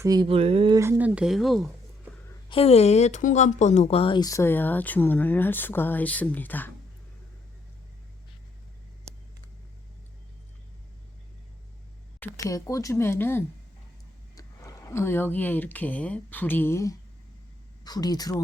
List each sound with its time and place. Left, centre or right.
0.0 s speech: centre
0.8 s speech: centre
2.5 s speech: left; by 6.7 s centre
12.2 s speech: centre